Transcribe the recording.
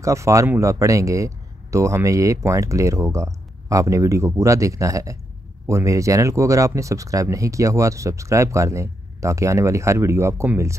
का फार्मूला पढ़ेंगे तो हमें ये पॉइंट क्लियर होगा। आपने वीडियो को पूरा देखना है और मेरे चैनल को अगर आपने सब्सक्राइब नहीं किया हुआ तो सब्सक्राइब कर लें ताकि आने वाली हर वीडियो आपको मिल सके।